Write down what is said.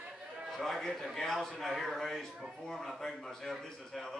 So I get to Galveston, I hear Hayes perform, and I think to myself, this is how